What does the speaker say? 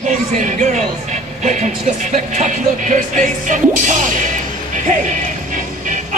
Boys and girls, welcome to the spectacular Girls' Day Summer Party. Hey!